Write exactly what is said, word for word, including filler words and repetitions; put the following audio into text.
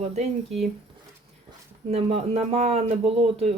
Гладенький. Нема, нема, не було.